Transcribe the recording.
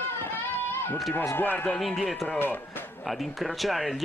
L'ultimo sguardo all'indietro ad incrociare gli